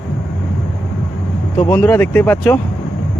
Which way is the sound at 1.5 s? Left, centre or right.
Centre.